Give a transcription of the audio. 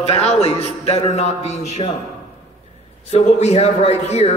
Valleys that are not being shown. So what we have right here